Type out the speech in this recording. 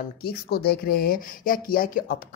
Kicks को देख रहे हैं या किया के।